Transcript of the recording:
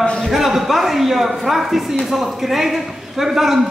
Je gaat naar de bar en je vraagt iets en je zal het krijgen. We hebben daar een